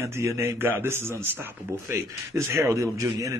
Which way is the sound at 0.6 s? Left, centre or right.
Right.